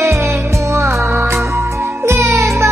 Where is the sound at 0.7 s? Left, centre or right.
Right.